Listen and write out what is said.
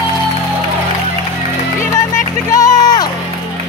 Viva Mexico!